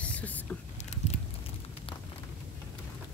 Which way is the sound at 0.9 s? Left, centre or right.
Left.